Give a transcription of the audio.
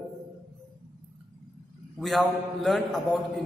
We have learned about.